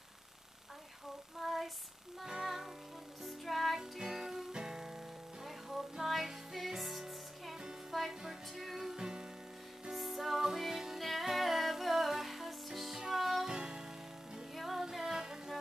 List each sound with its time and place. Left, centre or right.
1.4 s a sound: centre
2.2 s music: centre
4.0 s music: centre
5.4 s music: centre
8.9 s music: centre
9.8 s music: centre
13.5 s music: centre
14.5 s music: centre